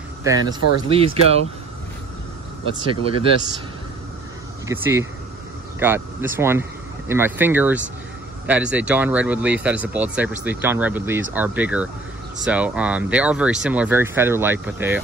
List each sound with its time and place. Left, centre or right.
0.2 s speech: centre
2.9 s speech: centre
4.6 s speech: centre